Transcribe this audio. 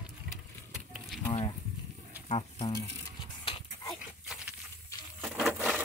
Olha, assando.